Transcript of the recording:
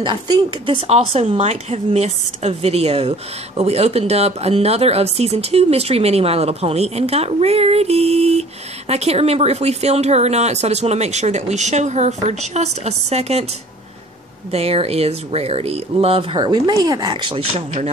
I think this also might have missed a video, but we opened up another of Season 2 Mystery Mini My Little Pony and got Rarity. I can't remember if we filmed her or not, so I just want to make sure that we show her for just a second. There is Rarity. Love her. We may have actually shown her now.